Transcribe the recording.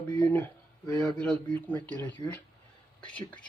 Büyüğünü veya biraz büyütmek gerekiyor. Küçük küçük.